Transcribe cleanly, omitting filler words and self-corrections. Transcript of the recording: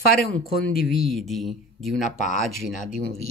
Fare un condividi di una pagina, di un